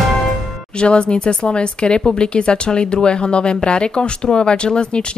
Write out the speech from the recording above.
Železnice Slovenskej republiky začali 2. novembra rekonštruovať železničný